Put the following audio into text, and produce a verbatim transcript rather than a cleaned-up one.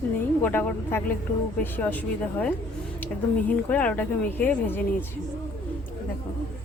নেই, গোটা গোটা থাকলে একটু বেশি অসুবিধা হয়। একদম মিহিন করে আলুটাকে মেখে ভেজে নিয়েছি, দেখো।